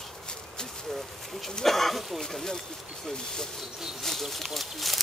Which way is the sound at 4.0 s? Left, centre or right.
Centre.